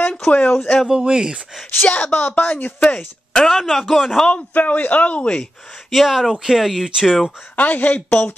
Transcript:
Quails ever leave? Shab up on your face. And I'm not going home very early. Yeah, I don't care, you two. I hate both.